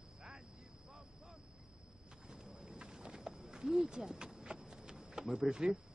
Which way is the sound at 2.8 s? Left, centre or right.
Centre.